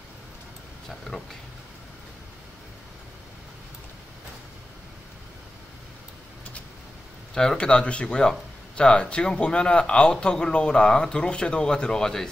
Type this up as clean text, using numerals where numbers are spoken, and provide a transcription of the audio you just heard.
자, 이렇게. 자, 이렇게 놔주시고요. 자, 지금 보면은 outer glow랑 drop shadow가 들어가져.